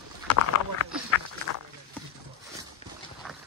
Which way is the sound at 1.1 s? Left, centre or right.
Left.